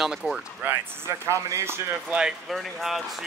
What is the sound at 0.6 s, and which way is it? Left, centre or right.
Speech, right.